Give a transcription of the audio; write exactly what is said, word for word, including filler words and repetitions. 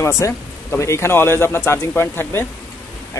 আছে। তবে এইখানে অলওয়েজ আপনার চার্জিং পয়েন্ট থাকবে।